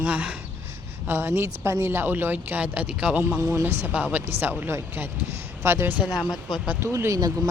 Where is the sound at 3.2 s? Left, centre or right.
Right.